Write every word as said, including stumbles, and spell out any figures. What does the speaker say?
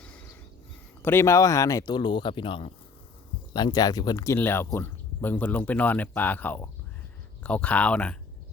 พอดีมาเอาอาหารให้ตูหลูครับพี่น้อง หลังจากที่เพิ่นกินแล้วพุ่นเบิ่งเพิ่นลงไปนอนในป่าเขา ขาวๆนะ